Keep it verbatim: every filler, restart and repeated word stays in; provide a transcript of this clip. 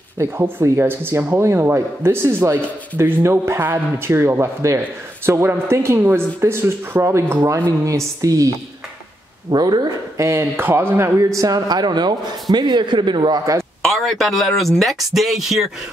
Like, hopefully you guys can see, I'm holding in the light. This is like, there's no pad material left there. So what I'm thinking was this was probably grinding against the rotor and causing that weird sound. I don't know. Maybe there could have been a rock. All right, Bandoleros, next day here.